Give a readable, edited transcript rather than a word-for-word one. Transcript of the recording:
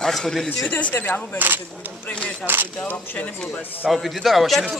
არც ხოდელიძე. დივიდენდები ამბობენ, რომ პრემიერი დაგვირდაო მშენებლობას. დავპირდი და ავაშენებთ.